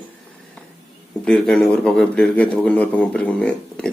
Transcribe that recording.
இப்படி இருக்குன்னு, ஒரு பக்கம் இப்படி இருக்குது, இந்த பக்கம் இன்னொரு பக்கம் இப்படி இருக்குன்னு.